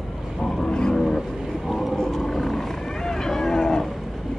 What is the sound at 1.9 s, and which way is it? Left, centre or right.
Vehicle, centre.